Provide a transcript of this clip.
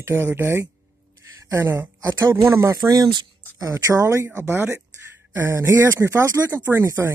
The other day, and I told one of my friends, Charlie, about it, and he asked me if I was looking for anything.